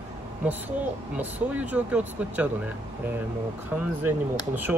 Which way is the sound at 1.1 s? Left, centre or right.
Centre.